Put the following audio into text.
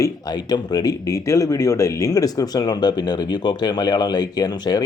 Item ready. Detail വീഡിയോയുടെ link ഡിസ്ക്രിപ്ഷനിലുണ്ട്. പിന്നെ review cocktail Malayalam like ചെയ്യാനും ഷെയർ.